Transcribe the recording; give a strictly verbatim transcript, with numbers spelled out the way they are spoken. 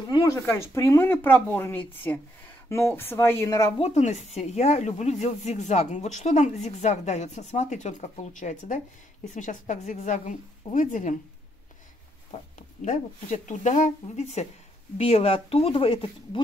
Можно, конечно, прямыми проборами идти, но в своей наработанности я люблю делать зигзагом. Вот что нам зигзаг дает? Смотрите, вот как получается, да? Если мы сейчас вот так зигзагом выделим, да, вот получается туда, видите, белый оттуда, это будет.